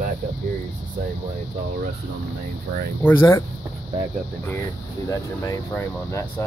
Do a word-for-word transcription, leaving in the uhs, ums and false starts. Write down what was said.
Back up here is the same way. It's all rusted on the main frame. Where's that? Back up in here. See, that's your main frame on that side.